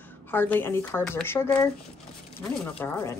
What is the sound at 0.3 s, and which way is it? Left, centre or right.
Speech, centre.